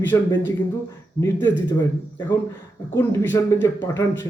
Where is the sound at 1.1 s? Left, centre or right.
Centre.